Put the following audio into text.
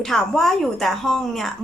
ถามว่าอยู่แต่ห้องเนี่ย